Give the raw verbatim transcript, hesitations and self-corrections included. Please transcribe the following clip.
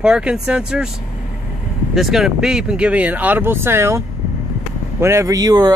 Parking sensors that's gonna beep and give you an audible sound whenever you are.